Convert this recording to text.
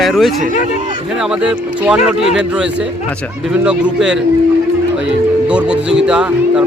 রয়েছে? এখানে আমাদের 54টি ইভেন্ট রয়েছে। আচ্ছা। বিভিন্ন গ্রুপের ওই দৌড় প্রতিযোগিতা, তারপর।